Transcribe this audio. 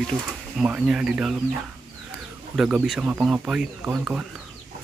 Itu emaknya di dalamnya udah gak bisa ngapa-ngapain kawan-kawan.